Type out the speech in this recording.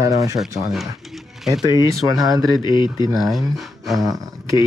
Ano ang short sa kanila? Ito is 189 K.